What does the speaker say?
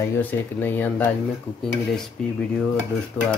भाइयों से एक नई अंदाज में cooking recipe video. दोस्तों।